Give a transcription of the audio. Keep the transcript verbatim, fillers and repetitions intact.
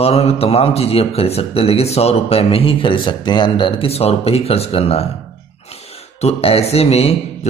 रुपये में तमाम चीज़ें आप खरीद सकते हैं, लेकिन सौ रुपये में ही खरीद सकते हैं, यानी कि सौ रुपये ही खर्च करना है। तो ऐसे में जो।